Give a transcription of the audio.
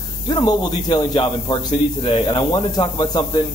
Doing a mobile detailing job in Park City today, and I wanted to talk about something.